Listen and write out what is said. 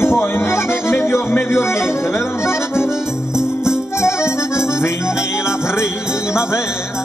Poi in Medio Oriente, vero? Vinni la primavera.